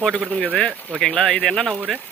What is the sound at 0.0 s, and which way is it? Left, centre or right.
Speech, left.